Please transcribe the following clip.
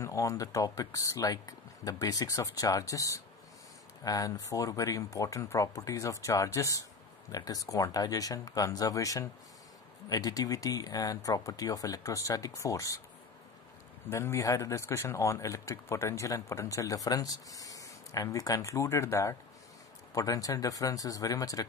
On the topics like the basics of charges and four very important properties of charges, that is quantization, conservation, additivity and property of electrostatic force. Then we had a discussion on electric potential and potential difference, and we concluded that potential difference is very much